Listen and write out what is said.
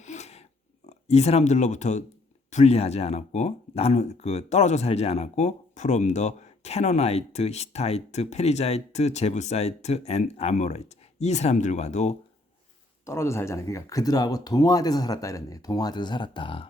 이 사람들로부터 분리하지 않았고 나는 떨어져 살지 않았고 from the Canaanite, Hittite, Perizzite, Jebusite and Amorite 이 사람들과도 떨어져 살지 않았. 그러니까 그들하고 동화돼서 살았다 이런 얘기예요. 동화돼서 살았다.